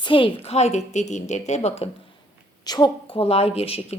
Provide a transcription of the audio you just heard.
Save, kaydet dediğimde de bakın çok kolay bir şekilde.